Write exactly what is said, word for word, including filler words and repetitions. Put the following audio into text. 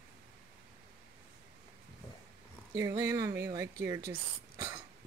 You're laying on me like you're just...